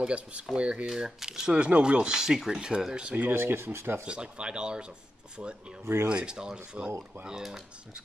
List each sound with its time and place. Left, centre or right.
0.0 s speech: right
0.8 s speech: centre
3.3 s speech: right
4.0 s speech: right